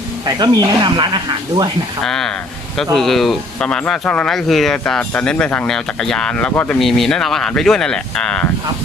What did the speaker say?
แต่ก็มีแนะนำร้านอาหารด้วยนะครับ ก็คือประมาณว่าช่องเรานะก็คือจะเน้นไปทางแนวจักรยาน แล้วก็จะมีแนะนำอาหารไปด้วยนั่นแหละ ครับ